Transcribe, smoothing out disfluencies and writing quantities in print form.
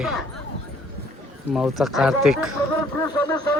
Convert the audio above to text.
माऊचा Kartik.